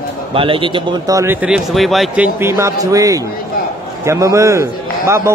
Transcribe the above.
បាទ ឥឡូវយើងចាំបន្តនេះ ត្រៀមស្វីវាយចេញពីម៉ាប់ឆ្វេង ចាំមើលមើល បាទ។